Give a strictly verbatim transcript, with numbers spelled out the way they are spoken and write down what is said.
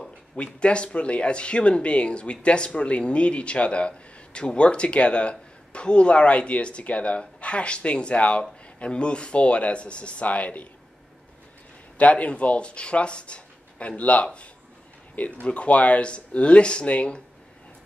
We desperately, as human beings, we desperately need each other to work together, pool our ideas together, hash things out, and move forward as a society. That involves trust and love. It requires listening.